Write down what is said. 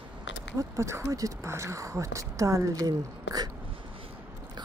Вот подходит пароход Таллинк.